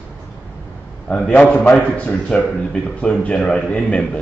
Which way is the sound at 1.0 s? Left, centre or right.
Centre.